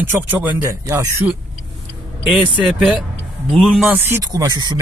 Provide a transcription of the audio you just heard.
Çok çok önde. Ya şu ESP bulunmaz hit kumaşı şu.